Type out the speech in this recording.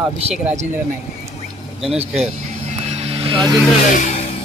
Abhishek Rajendra Naik. Ganesh Kher. Rajendra Naik.